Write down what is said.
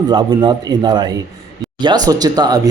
राबविण्यात येणार आहे. या स्वच्छता अभियान.